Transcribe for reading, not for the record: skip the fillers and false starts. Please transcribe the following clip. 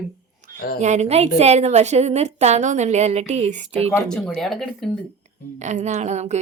ഞാനും കഴിച്ചായിരുന്നു, പക്ഷെ അത് നിർത്താൻ തോന്നുന്നില്ല, നല്ല ടേസ്റ്റ്. കുറച്ചും കൂടി അവിടെ കിടക്കുന്നുണ്ട്. അത് നാളെ നമുക്ക്.